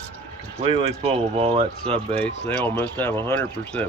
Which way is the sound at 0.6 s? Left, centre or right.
Right.